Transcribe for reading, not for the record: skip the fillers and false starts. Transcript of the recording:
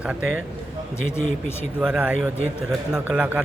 ખાતે જીજીઈપીસી દ્વારા આયોજિત રત્ન કલાકાર.